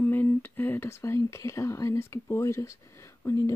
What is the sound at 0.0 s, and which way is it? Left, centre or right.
Speech, left.